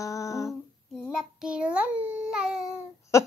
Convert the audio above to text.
Lappilolal.